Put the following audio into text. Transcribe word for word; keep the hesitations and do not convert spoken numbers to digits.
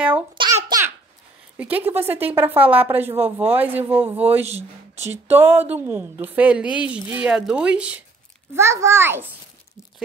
Tata. E o que que você tem para falar para as vovós e vovôs de todo mundo? Feliz Dia dos Vovós.